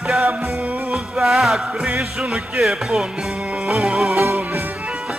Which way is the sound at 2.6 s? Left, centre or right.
Centre.